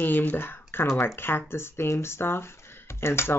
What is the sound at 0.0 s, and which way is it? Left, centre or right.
Speech, left.